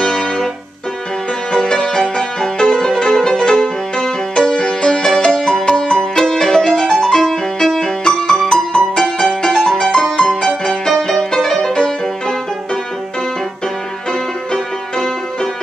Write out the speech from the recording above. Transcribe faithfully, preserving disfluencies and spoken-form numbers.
(no speech)